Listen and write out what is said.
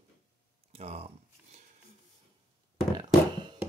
Yeah.